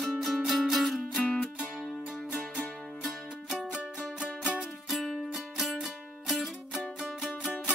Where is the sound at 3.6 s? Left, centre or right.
Centre.